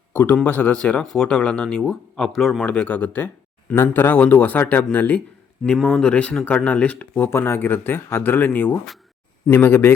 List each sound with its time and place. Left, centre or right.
0.1 s a sound: left
0.4 s speech: left; by 2.6 s centre
2.6 s speech: centre
5.6 s speech: centre
7.3 s speech: left